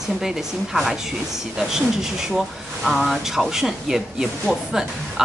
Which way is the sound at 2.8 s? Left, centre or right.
Centre.